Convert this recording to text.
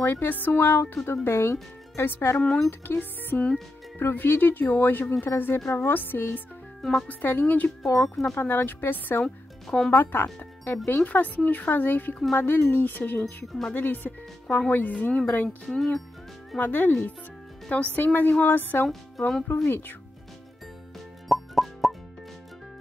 Oi pessoal, tudo bem? Eu espero muito que sim. Pro vídeo de hoje eu vim trazer para vocês uma costelinha de porco na panela de pressão com batata. É bem facinho de fazer e fica uma delícia, gente. Fica uma delícia com arrozinho branquinho, uma delícia. Então, sem mais enrolação, vamos pro vídeo.